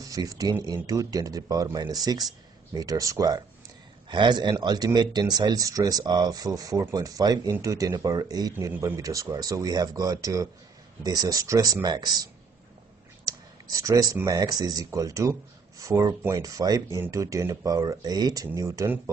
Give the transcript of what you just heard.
15 into 10 to the power minus 6 meter square. Has an ultimate tensile stress of 4.5 into 10 to the power 8 Newton per meter square. So we have got this stress max. Stress max is equal to 4.5 into 10 to the power 8 Newton.